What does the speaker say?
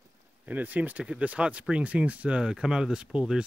And it seems to, this hot spring seems to come out of this pool.